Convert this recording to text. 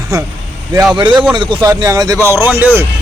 അവരിതേ പോണത് കുസാറ്റിന്. ഞങ്ങൾ ഇതിപ്പോൾ അവരുടെ വണ്ടി അത്.